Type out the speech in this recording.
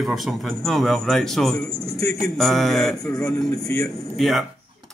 Or something. Oh well, right, so we're taking somebody out for running the Fiat. Yeah.